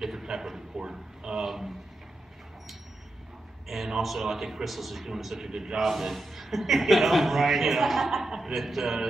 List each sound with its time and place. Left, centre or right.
0.0 s a sound: centre
0.7 s a man's voice: right
3.6 s a man's voice: centre
5.8 s a man's voice: centre